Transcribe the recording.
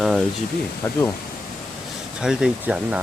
이 집이 아주 잘 돼 있지 않나.